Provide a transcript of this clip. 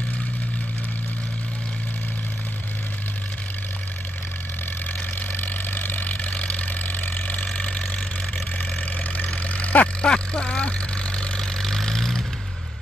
(no speech)